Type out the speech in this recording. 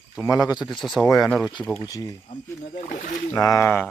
तुम्हाला कसं तिचं सवय आहे ना रोजची बघूची. आमची नजर दिसलेली. ना.